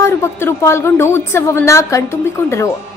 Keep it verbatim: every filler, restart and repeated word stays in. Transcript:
ಭಕ್ತರು ಪಾಲ್ಗೊಂಡು ಉತ್ಸವವನ್ನ ಕಣ್ತುಂಬಿಕೊಂಡರು.